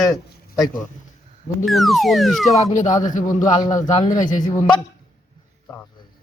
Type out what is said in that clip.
তাই কর। বন্ধু বন্ধু 40টা বাঘ মিলে দাঁত আছে বন্ধু, আল্লাহ জানলে পাইছি বন্ধু।